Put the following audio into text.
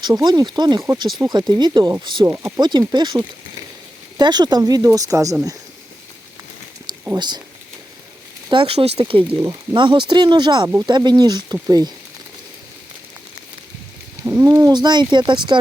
Чого ніхто не хоче слухати відео, все, а потім пишуть те, що там відео сказане. Ось. Так що ось таке діло. Нагостри ножа, бо в тебе ніж тупий. Ну, знаєте, я так скажу.